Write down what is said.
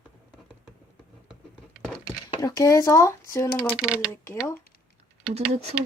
이렇게 해서 지우는 걸 보여드릴게요. 우드득.